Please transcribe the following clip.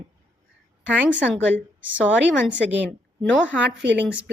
Thanks uncle, sorry once again, no hard feelings.